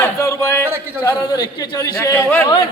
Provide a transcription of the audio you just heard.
हजार रुपये, 4041.